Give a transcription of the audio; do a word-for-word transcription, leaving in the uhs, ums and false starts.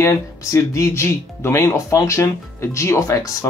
بصير D G، domain of function g of x.